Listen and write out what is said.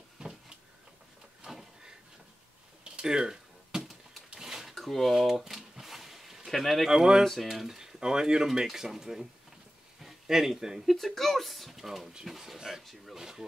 Here. Cool. Kinetic moon sand. I want you to make something. Anything. It's a goose! Oh, Jesus. Actually really cool.